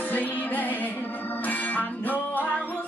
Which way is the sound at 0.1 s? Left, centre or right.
Left.